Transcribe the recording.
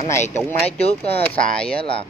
Cái này chủ máy trước xài là.